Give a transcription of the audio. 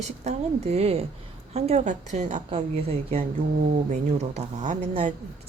식당은 늘 한결같은 아까 위에서 얘기한 요 메뉴로다가 맨날.